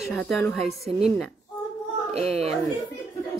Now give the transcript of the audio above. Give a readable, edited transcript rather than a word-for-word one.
Haddaanu haysaninna.